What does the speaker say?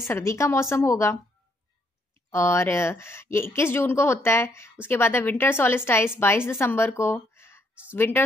सर्दी का मौसम होगा और ये 21 जून को होता है। उसके बाद है विंटर सोल्स्टाइस 22 दिसंबर को। विंटर।